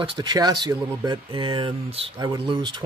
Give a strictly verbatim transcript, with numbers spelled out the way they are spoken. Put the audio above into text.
The chassis a little bit, and I would lose